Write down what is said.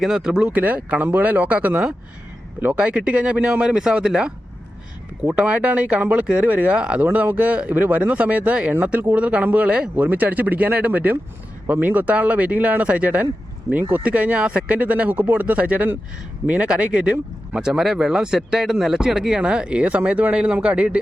Triple ഹുക്കിൽ കണമ്പുകളെ ലോക്കാക്കുന്നത്. ലോക്കായി കിട്ടിക്കഴിഞ്ഞാൽ പിന്നെ അവന്മാർ മിസ്സാവത്തില്ല. കൂട്ടമായിട്ടാണ് ഈ കണമ്പുകൾ കയറി വരിക. അതുകൊണ്ട് നമുക്ക് ഇവർ വരുന്ന സമയത്ത് എണ്ണത്തിൽ കൂടുതൽ കണമ്പുകളെ ഒരുമിച്ച് അടിച്ച് പിടിക്കാനായിട്ടും പറ്റും. അപ്പോൾ മീൻ കൊത്താനുള്ള വെയിറ്റിങ്ങിലാണ് സൈച്ചേട്ടൻ. മീൻ കൊത്തിക്കഴിഞ്ഞാൽ ആ സെക്കൻഡിൽ തന്നെ ഹുക്കപ്പ് കൊടുത്ത് സൈച്ചേട്ടൻ മീനെ കരയിൽ കയറ്റും. മച്ചന്മാരെ, വെള്ളം സെറ്റായിട്ട് നിലച്ച് കിടക്കുകയാണ്. ഏത് സമയത്ത് വേണമെങ്കിലും നമുക്ക് അടി